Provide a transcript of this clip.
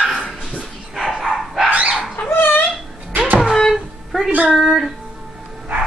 Come on, pretty bird.